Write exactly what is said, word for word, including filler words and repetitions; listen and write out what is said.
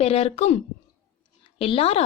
பிறர்க்கும் எல்லாராலும்.